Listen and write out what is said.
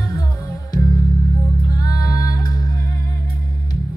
Lord provided.